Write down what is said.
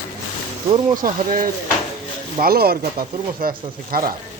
তরমুজ শহরে ভালো হওয়ার কথা, তরমুজ আস্তে আস্তে খারাপ।